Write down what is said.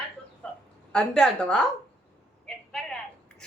చూసుకో. అంతే అంటవా? ఎవ్వరు కాదు.